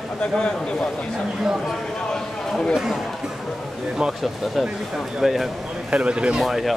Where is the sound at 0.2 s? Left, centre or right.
Centre.